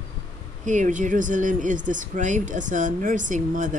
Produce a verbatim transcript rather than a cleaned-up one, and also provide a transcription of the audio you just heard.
Here, Jerusalem is described as a nursing mother.